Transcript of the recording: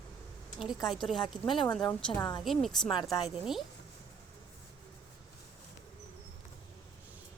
ನೋಡಿ, ಕಾಯಿ ತುರಿ ಹಾಕಿದ ಮೇಲೆ ಒಂದು ರೌಂಡ್ ಚೆನ್ನಾಗಿ ಮಿಕ್ಸ್ ಮಾಡ್ತಾಯಿದ್ದೀನಿ.